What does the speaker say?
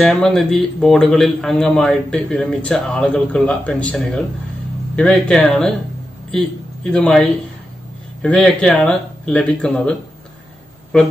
ക്ഷേമനിധി ബോർഡുകളിൽ അംഗമായിട്ട് വിരമിച്ച ആളുകൾക്കുള്ള പെൻഷനുകൾ, ഇവയൊക്കെയാണ് ലഭിക്കുന്നത്.